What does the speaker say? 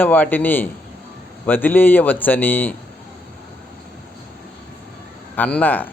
వాటిని వదిలేయవచ్చని అన్న.